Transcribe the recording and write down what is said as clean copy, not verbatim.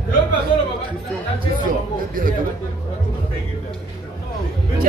Christian, bien.